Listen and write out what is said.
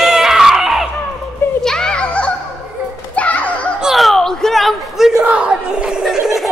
Ciao! Ciao! Oh, gran finale!